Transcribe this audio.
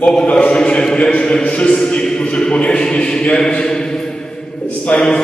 Obdarz życiem wiecznym wszystkich, którzy ponieśli śmierć, stając